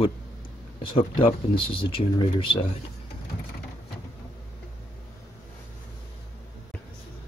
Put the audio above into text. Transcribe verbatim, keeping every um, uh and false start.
Is hooked up, and this is the generator side.